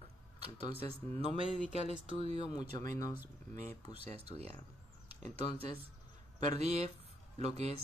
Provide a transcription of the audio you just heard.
Entonces no me dediqué al estudio, mucho menos me puse a estudiar. Entonces perdí lo que es.